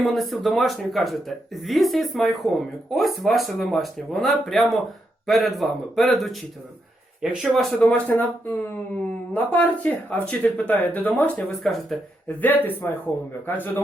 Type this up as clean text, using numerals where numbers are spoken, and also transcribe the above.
На стіл домашню і кажете: "This is my homework". Ось ваше домашнє. Вона прямо перед вами, перед учителем. Якщо ваше домашнє на парті, а вчитель питає, де домашнє, ви скажете: "That is my homework". Адже